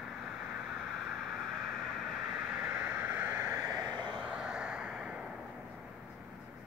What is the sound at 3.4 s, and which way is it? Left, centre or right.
Vehicle, right.